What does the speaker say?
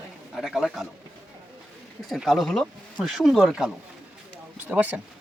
আর একটা কালার কালো, দেখছেন? কালো হলো সুন্দর কালো, বুঝতে পারছেন?